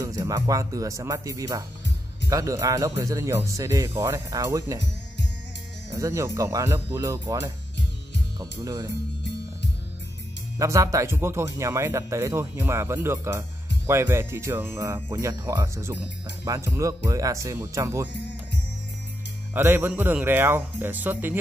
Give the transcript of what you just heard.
Đường giải mã quang từ Smart TV vào. Các đường analog này rất là nhiều, CD có này, AUX này, rất nhiều cổng analog tuner có này, cổng tuner này. Lắp ráp tại Trung Quốc thôi, nhà máy đặt tại đấy thôi, nhưng mà vẫn được quay về thị trường của Nhật họ sử dụng, bán trong nước với AC 100V. Ở đây vẫn có đường reo để xuất tín hiệu.